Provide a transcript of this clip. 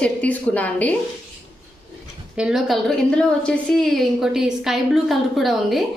Set తీసుకున్నా అండి, yellow colour. ఇందులో వచ్చేసి ఇంకోటి sky blue colour కూడా ఉంది.